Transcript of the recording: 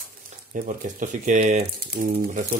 Porque esto sí que resulta.